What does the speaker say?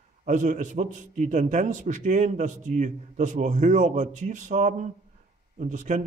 Also es wird die Tendenz bestehen, dass wir höhere Tiefs haben. Und das könnt